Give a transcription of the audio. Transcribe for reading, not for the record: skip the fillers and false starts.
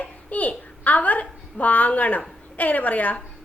ഇനി അവർ വാങ്ങണം എങ്ങനെ പറയാ?